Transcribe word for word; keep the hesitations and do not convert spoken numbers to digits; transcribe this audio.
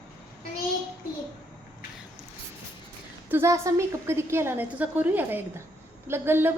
आणि एक क्लिप. तुझा असा मेकअप कधी केला नाही, तुझा करूया का एकदा? तुला गल्ल.